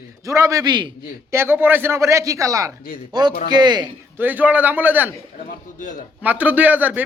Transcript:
জোড়া বেবি। জি। ট্যাগও পরাইছেন আবার একই কালার। জি, tag। ওকে, তো এই জোড়াটা দাম বলে দেন। এটা মাত্র 2000। মাত্র 2000।